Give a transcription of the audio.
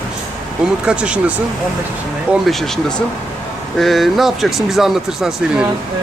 Umut, kaç yaşındasın? 15 yaşındayım. 15 yaşındasın. Ne yapacaksın, bize anlatırsan sevinirim. Şu an